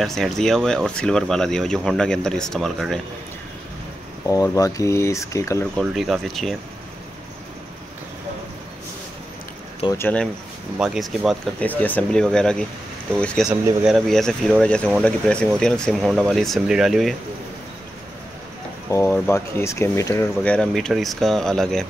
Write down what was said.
से हेड दिया हुआ है और सिल्वर वाला दिया हुआ है जो होंडा के अंदर इस्तेमाल कर रहे हैं। और बाकी इसके कलर क्वालिटी काफ़ी अच्छी है। तो चलें बाकी इसकी बात करते हैं इसकी असेंबली वगैरह की। तो इसकी असेंबली वगैरह भी ऐसे फील हो रहा है जैसे होंडा की प्रेसिंग होती है ना, सेम होंडा वाली असेंबली डाली हुई है। और बाकी इसके मीटर वगैरह, मीटर इसका अलग है।